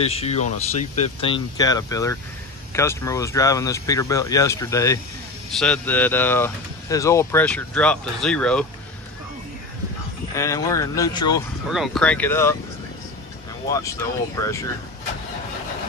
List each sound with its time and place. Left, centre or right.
0.0 s speech: centre
10.3 s speech: centre
11.7 s speech: centre
13.7 s speech: centre